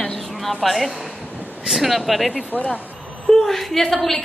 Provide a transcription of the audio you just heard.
Es una pared. Es una pared y fuera. Uy, ya está publicado.